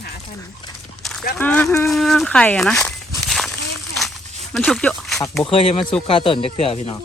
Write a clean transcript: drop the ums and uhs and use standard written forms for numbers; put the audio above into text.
ไข่อะนะ มันชุกอยู่ ผักบ่เคยเห็นมันสุกคาต้นจักเทื่อพี่น้อง